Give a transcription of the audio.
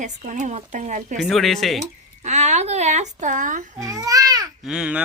వేసుకొని మొత్తం కలిపి పిండి కూడా వేసేయ్. ఆగు, వేస్తా.